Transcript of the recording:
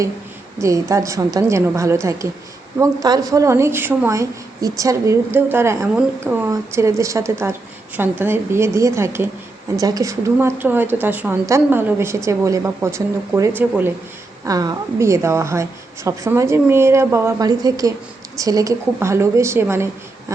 যে তার সন্তান যেন ভালো থাকে। এবং তার ফলে অনেক সময় ইচ্ছার বিরুদ্ধেও তারা এমন ছেলেদের সাথে তার সন্তানের বিয়ে দিয়ে থাকে, যাকে শুধুমাত্র হয়তো তার সন্তান ভালোবেসেছে বলে বা পছন্দ করেছে বলে বিয়ে দেওয়া হয়। সবসময় যে মেয়েরা বাবা বাড়ি থেকে ছেলেকে খুব ভালোবেসে মানে।